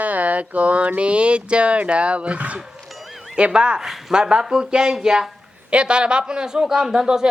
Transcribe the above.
કોને ચડાવશું? એ બા, મારા બાપુ ક્યાં ગયા? એ તારા બાપુને શું કામ ધંધો છે?